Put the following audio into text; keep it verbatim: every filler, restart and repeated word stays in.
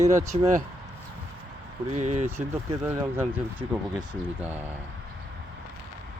내일 아침에 우리 진돗개들 영상 좀 찍어 보겠습니다.